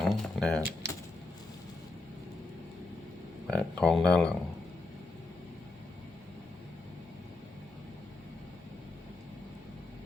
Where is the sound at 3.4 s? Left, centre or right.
Centre.